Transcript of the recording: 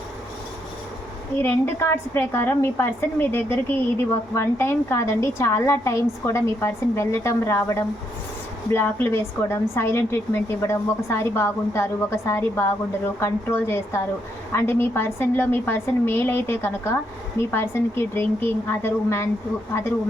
ఈ రెండు కార్డ్స్ ప్రకారం మీ పర్సన్ మీ దగ్గరికి ఇది వన్ టైం కాదండి, చాలా టైమ్స్ కూడా మీ పర్సన్ వెళ్ళటం, రావడం, బ్లాక్లు వేసుకోవడం, సైలెంట్ ట్రీట్మెంట్ ఇవ్వడం, ఒకసారి బాగుంటారు, ఒకసారి బాగుండరు, కంట్రోల్ చేస్తారు. అంటే మీ పర్సన్లో మీ పర్సన్ మేల్ అయితే కనుక మీ పర్సన్కి drinking, other women.